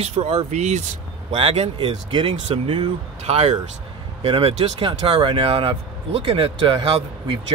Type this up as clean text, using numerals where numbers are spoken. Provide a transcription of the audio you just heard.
For RVs wagon is getting some new tires, and I'm at Discount Tire right now, and I'm looking at how we've